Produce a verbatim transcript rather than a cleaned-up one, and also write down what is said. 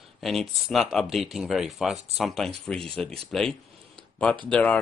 and it's not updating very fast, sometimes freezes the display. But there are